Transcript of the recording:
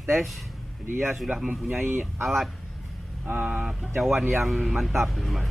Tes, dia sudah mempunyai alat kicauan yang mantap, teman-teman.